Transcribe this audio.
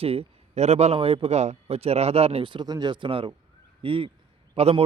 ఎర్రబాలెం వైపుగా వచ్చే రహదారిని విస్తృతం చేస్తున్నారు. ఈ 13.